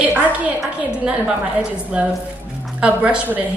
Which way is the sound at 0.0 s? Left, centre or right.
Centre.